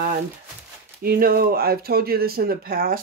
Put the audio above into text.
And you know, I've told you this in the past.